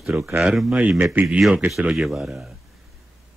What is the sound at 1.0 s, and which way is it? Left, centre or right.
Speech, right.